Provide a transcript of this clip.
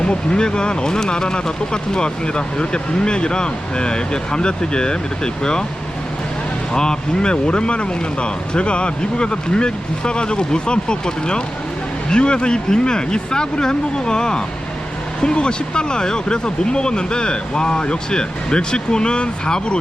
뭐 빅맥은 어느 나라나 다 똑같은 것 같습니다. 이렇게 빅맥이랑 예, 이렇게 감자튀김 이렇게 있고요. 아, 빅맥 오랜만에 먹는다. 제가 미국에서 빅맥이 비싸가지고 못 사 먹었거든요. 미국에서 이 빅맥, 이 싸구려 햄버거가 콤보가 10달러예요. 그래서 못 먹었는데, 와, 역시 멕시코는 4불.